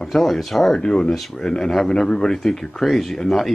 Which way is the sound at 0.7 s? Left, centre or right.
Centre.